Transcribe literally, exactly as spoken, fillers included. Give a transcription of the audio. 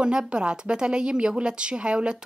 ነበራት። በተለይም የሁለት ሺህ ሃያ ሁለት።